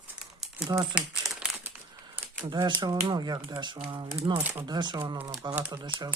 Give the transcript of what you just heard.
Досить дешево, ну як дешево, відносно дешево, ну набагато дешевше.